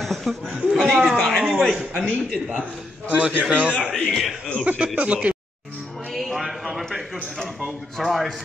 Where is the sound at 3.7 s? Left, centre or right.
Centre.